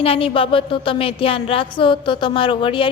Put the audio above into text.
નાની બાબતનું તમે ધ્યાન રાખશો તો તમારો વરિયાળી.